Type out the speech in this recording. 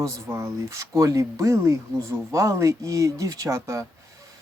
Прозвали, в школі били й глузували, і дівчата.